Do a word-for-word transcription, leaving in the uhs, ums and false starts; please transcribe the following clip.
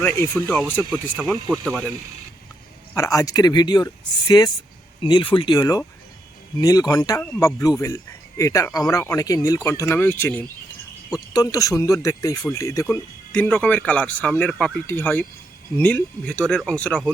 এই ফুলটি অবশ্যই প্রতিস্থাপন করতে পারেন। আর আজকের ভিডিওর শেষ নীল ফুলটি হলো নীল ঘণ্টা বা ব্লুবেল। এটা আমরা অনেকে নীলকণ্ঠ নামেও চিনি। অত্যন্ত সুন্দর দেখতে এই ফুলটি। দেখুন, তিন রকমের কালার, সামনের পাপড়িটি হয় নীল, ভেতরের অংশটা হলুদ।